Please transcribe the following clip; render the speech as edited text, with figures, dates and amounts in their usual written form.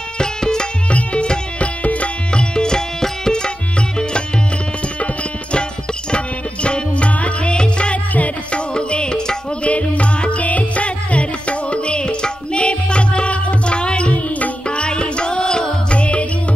भेरू माथे छतर सोवे, ओ भेरू माथे छतर सोवे, मैं पगा उबाणी आई हो। भेरू।